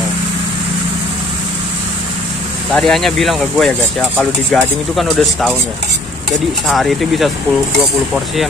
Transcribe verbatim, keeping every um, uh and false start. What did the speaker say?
Tadi hanya bilang ke gue ya guys ya, kalau di Gading itu kan udah setahun ya. Jadi sehari itu bisa sepuluh dua puluh porsian.